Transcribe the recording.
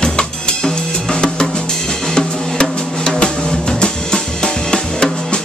(no speech)